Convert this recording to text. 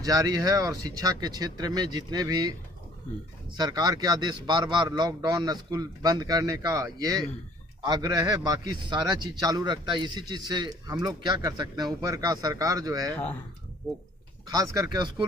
जारी है और शिक्षा के क्षेत्र में जितने भी सरकार के आदेश बार बार लॉकडाउन स्कूल बंद करने का ये आग्रह है, बाकी सारा चीज चालू रखता है। इसी चीज से हम लोग क्या कर सकते हैं? ऊपर का सरकार जो है वो खास करके स्कूल।